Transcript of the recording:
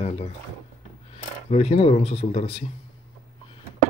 El original lo vamos a soldar así.